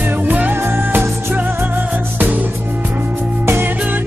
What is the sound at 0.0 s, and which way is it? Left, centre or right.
Music, right.